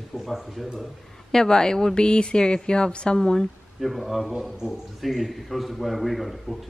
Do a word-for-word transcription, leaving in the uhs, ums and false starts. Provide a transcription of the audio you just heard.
Put back together. Yeah, but it would be easier if you have someone. Yeah, but, uh, what, but the thing is, because of where we're going to put